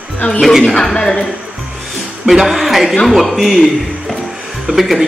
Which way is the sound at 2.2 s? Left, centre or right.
Centre.